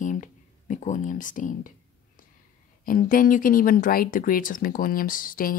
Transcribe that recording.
Meconium stained. And then you can even write the grades of meconium staining.